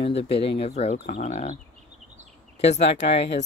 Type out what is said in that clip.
The bidding of Ro Khanna. Because that guy has